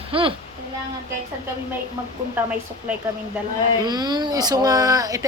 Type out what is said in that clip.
Kailangan kahit saan kami may magpunta, may suklay kaming dala. Iso nga iti.